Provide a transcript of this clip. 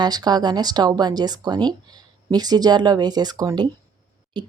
Mash కాగానే stove బంద్ చేసుకొని mixie జార్లో వేసేసుకోండి.